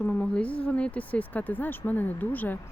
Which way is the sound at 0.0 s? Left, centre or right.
Left.